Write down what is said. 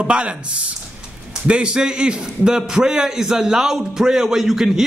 Balance. They say if the prayer is a loud prayer where you can hear